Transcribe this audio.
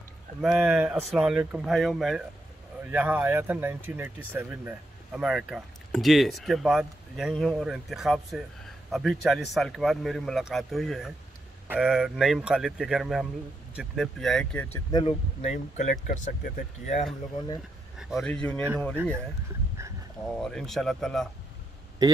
मैं अस्सलाम वालेकुम भाइयों, मैं यहाँ आया था 1987 में अमेरिका। जी। उसके बाद यहीं हूँ और इंतखाब से अभी 40 साल के बाद मेरी मुलाकात हुई है नईम खालिद के घर में। हम जितने पीआई के जितने लोग नईम कलेक्ट कर सकते थे किया है हम लोगों ने और रीयूनियन हो रही है और इंशाअल्लाह ताला।